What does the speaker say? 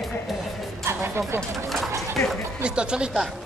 Pum, pum, pum. Listo, cholita.